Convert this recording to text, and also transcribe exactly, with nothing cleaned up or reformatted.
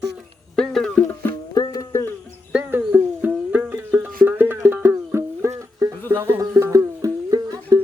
হুজুর যাও হুজুর।